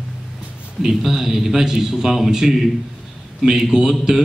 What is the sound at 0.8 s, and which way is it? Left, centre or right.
A man's voice, centre.